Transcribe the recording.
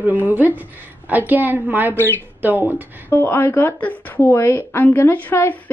Remove it. Again, my birds don't. So I got this toy. I'm gonna try.